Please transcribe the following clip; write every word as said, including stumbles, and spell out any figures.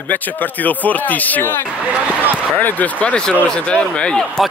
Il match è partito fortissimo. Però le due squadre si sono presentate al meglio.